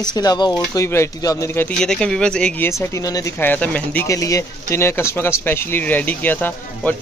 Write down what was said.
इसके अलावा और कोई वैरायटी जो आपने दिखाई थी? ये देखें व्यूअर्स, एक ये सेट इन्होंने दिखाया था मेहंदी के लिए, जिन्हें कस्टमर का स्पेशली रेडी किया था। और।